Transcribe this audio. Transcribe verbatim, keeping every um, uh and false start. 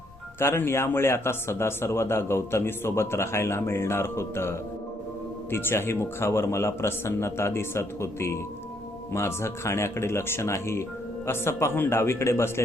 कारण यामुळे आता सदा सर्वदा गौतमीसोबत राहायला मिळणार होतं. तिच्याही मुखावर मला प्रसन्नता दिसत होती. माझं खाण्याकडे लक्ष नाही असं पाहून डावीकडे बसलेल्या.